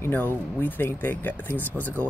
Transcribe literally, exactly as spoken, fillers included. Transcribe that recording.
You know, we think that things are supposed to go